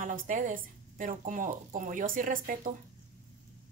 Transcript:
A ustedes, pero como yo sí respeto.